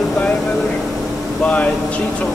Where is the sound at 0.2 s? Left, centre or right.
Centre.